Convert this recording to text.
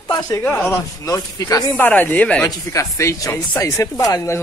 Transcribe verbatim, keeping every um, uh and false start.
Tá chegando? Nova notificação. Chega, embaralhei, velho. Notificação. É isso aí, sempre embaralho nós.